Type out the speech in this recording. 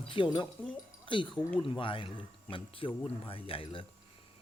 เขี้ยวแล้วโอ้ยเขาวุ่นวายเลยมันเขี้ยววุ่นวายใหญ่เลย